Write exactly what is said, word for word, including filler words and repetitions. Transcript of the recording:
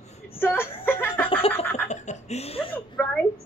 So, right?